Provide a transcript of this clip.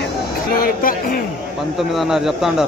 19 అన్నారు చెప్తా.